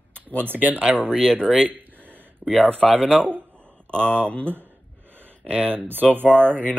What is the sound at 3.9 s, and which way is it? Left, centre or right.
Speech, left.